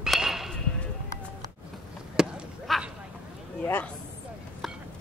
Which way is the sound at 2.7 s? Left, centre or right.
Centre.